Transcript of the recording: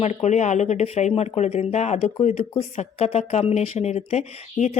ಮಾಡ್ಕೊಳ್ಳಿ. ಆಲೂಗಡ್ಡೆ ಫ್ರೈ ಮಾಡ್ಕೊಳ್ಳೋದ್ರಿಂದ ಅದಕ್ಕೂ ಇದಕ್ಕೂ ಸಖತ್ತಾಗಿ ಕಾಂಬಿನೇಷನ್ ಇರುತ್ತೆ. ಈ ಥರ.